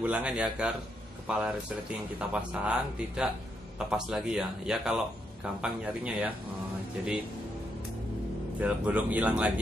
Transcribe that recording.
Ulangan ya, agar kepala resleting yang kita pasang tidak lepas lagi ya. Ya kalau gampang nyarinya ya. Jadi belum hilang lagi.